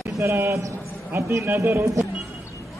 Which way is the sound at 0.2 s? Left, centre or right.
Right.